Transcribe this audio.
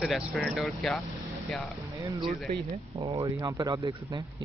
Restaurant और क्या यहाँ मेन रोड पे ही है। और यहाँ पर आप देख सकते हैं।